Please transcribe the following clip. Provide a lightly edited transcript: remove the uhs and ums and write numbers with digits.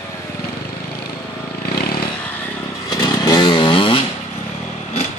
(no speech)